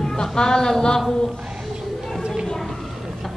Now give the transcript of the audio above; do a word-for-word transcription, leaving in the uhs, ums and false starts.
فقال الله.